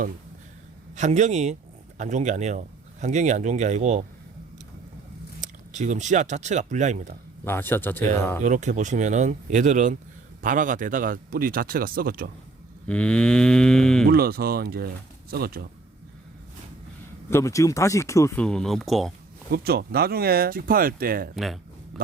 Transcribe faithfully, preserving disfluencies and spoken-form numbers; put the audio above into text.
환경이 안 좋은 게 아니에요. 환경이 안 좋은 게 아니고 지금 씨앗 자체가 불량입니다. 아, 씨앗 자체가. 예, 요렇게 보시면은 얘들은 발화가 되다가 뿌리 자체가 썩었죠. 음. 물러서 이제 썩었죠. 그러면 지금 다시 키울 수는 없고. 없죠. 나중에 직파할 때 네.